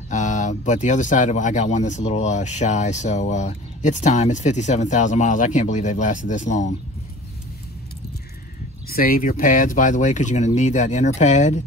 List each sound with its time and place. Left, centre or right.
0.1 s speech: left
8.8 s speech: left